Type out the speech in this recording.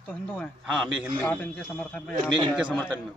तो हिंदू हैं? हाँ, मैं हिंदू हूँ। आप इनके समर्थन में? मैं इनके समर्थन में।